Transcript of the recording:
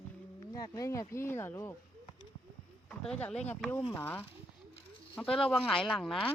อยากเล่นกับพี่เหรอลูก น้องเต้ยอยากเล่นกับพี่อุ้มเหรอ น้องเต้ยระวังหงายหลังนะ